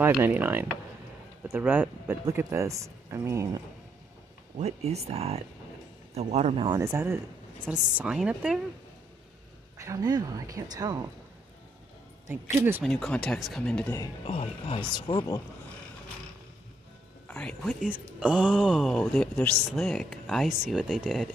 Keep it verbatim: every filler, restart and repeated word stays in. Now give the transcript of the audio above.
five ninety-nine. But the red, but look at this. I mean, what is that? The watermelon. Is that a, is that a sign up there? I don't know. I can't tell. Thank goodness my new contacts come in today. Oh, you guys, it's horrible. All right, what is, oh, they're, they're slick. I see what they did.